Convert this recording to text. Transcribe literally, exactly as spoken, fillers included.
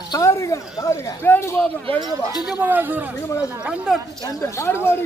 தாருக தாருக Venugopan வேணுகோபா சிங்கமகாசுரன் சிங்கமகாசுரன் கண்டன் கண்டன் காடுபாடு.